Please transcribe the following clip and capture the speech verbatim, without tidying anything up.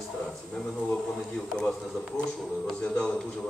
Адміністрації. Ми минулого понеділка вас не запрошували, розглядали дуже